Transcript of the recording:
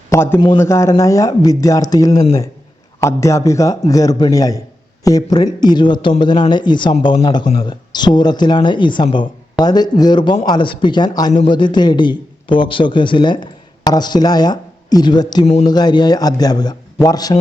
13-കാരനായ വിദ്യാർത്ഥിയിൽ നിന്ന് അധ്യാപിക ഗർഭിണിയായി. ഏപ്രിൽ 29-നാണ് ഈ സംഭവം നടക്കുന്നത്. സൂറത്തിലാണ് ഈ സംഭവം. അതായത് ഗർഭം അലസിപ്പിക്കാൻ അനുമതി തേടി പോക്സോ കേസിലെ അറസ്റ്റിലായ 23-കാരിയായ അധ്യാപിക.